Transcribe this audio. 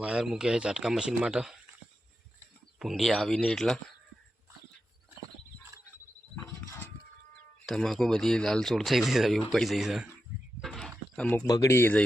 Wire મૂક્યા છે ઝાટકા machine માટે, ભૂંડી આવીને એટલે તમાકુ બધી લાલ ચોર થઈ જઈ, એવું કઈ જઈ છે. અમુક બગડી જઈ.